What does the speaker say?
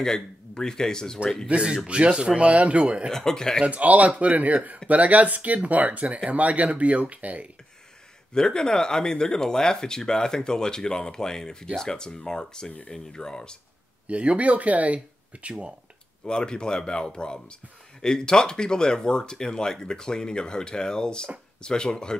Briefcases where you carry This is your briefs just for my around. underwear. Okay. That's all I put in here. But I got skid marks in it. Am I going to be okay? They're gonna laugh at you, but I think they'll let you get on the plane if you just got some marks in your drawers. Yeah, you'll be okay, but you won't. A lot of people have bowel problems. If you talk to people that have worked in like the cleaning of hotels, especially